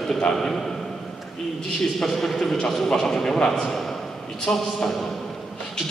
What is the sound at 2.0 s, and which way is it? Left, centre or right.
A man's voice, centre.